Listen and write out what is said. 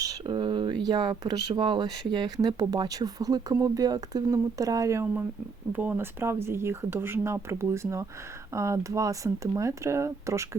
Я переживала, що я їх не побачу в великому біоактивному тераріумі, бо насправді їх довжина приблизно 2 см, трошки.